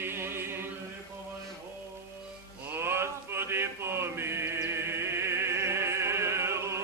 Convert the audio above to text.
Господи, помилуй. Господи, помилуй.